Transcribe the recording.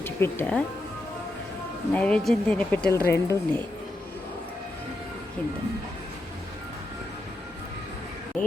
పిట్ట నైవేద్యం తినే పిట్టలు రెండు ఉన్నాయి కింద.